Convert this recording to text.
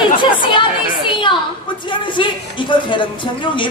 这是按呢生哦？不止按呢生，伊阁摕2000两银。